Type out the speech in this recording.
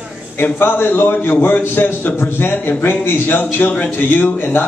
And Father, Lord, your word says to present and bring these young children to you and not